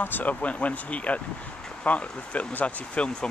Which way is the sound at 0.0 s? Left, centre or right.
Left.